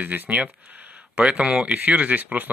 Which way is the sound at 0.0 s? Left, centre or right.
Right.